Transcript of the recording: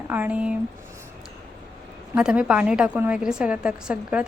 आणि आता मी पाणी टाकून वगैरे सगळं सगळं.